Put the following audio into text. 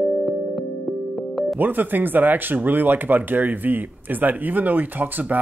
One of the things that I actually really like about Gary Vee is that even though he talks about